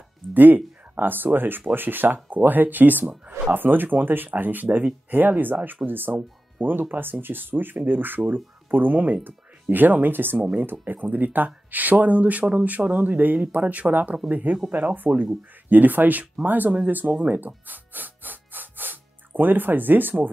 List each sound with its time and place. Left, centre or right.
0.3 s speech: right
4.6 s speech: right
5.3 s speech: right
15.1 s speech: centre
15.7 s speech: right
17.2 s music: right